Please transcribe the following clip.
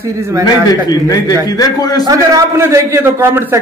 Series मैंने नहीं देखी, नहीं देखी। देखो, इसमें अगर आपने देखी है तो कमेंट।